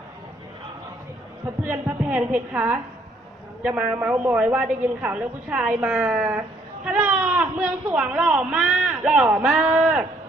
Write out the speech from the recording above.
พระเพื่อนพระแพงเพคะ จะมาเมาส์มอยว่าได้ยินข่าวเรื่องผู้ชายมา พระลอเมืองสวงหล่อมาก หล่อมาก